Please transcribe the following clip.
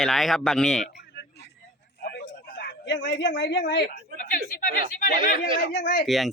หลายครับบั้งนี้ เพียงไร เพียงไร เพียงไร เพียงไร เพียงไร เพียง